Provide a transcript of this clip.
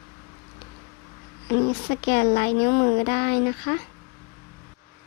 อันนี้สแกนลายนิ้วมือได้นะคะ